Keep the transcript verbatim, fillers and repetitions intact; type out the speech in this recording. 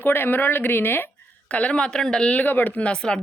కూడా emerald గ్రీనే. Colour మాత్రం డల్గా పడుతుంది అసలు.